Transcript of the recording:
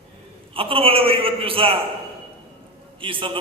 ಅದ್ರ ಒಳಗೆ ಇವತ್ತು ದಿವಸ ಈ ಸಂದರ್ಭ.